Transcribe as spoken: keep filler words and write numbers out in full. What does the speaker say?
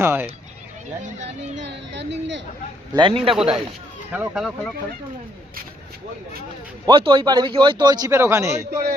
হয়। ল্যান্ডিংটা কোথায়? খেলো খেলো খেলো খেলো। ওই তো ওই পারে কি, ওই তো ওই ছিপের ওখানে।